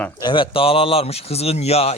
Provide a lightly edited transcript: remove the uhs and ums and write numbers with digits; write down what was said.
Evet, dağlarlarmış. Kızgın yağ.